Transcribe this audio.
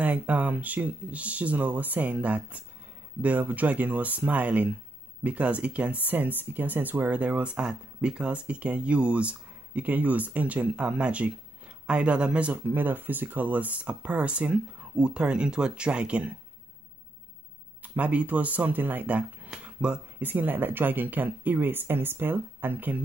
Like Shizuno was saying that the dragon was smiling because it can sense where there was at, because it can use ancient magic. Either the metaphysical was a person who turned into a dragon. Maybe it was something like that. But it seemed like that dragon can erase any spell and can